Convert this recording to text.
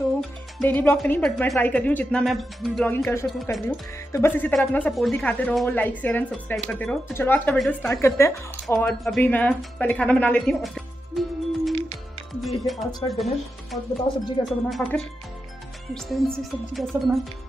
तो daily blog तो नहीं, बट मैं ट्राई कर रही हूँ जितना मैं ब्लॉगिंग कर सकूँ कर रही हूँ। तो बस इसी तरह अपना सपोर्ट दिखाते रहो, like share and subscribe करते रहो। तो चलो आज का वीडियो स्टार्ट करते हैं और अभी मैं पहले खाना बना लेती हूँ। ये है आज का डिनर। और बताओ सब्जी कैसा बना खाकर, पूछते हैं इनसे सब्जी कैसा बना।